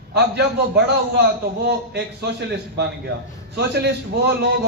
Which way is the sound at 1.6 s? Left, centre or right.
Right.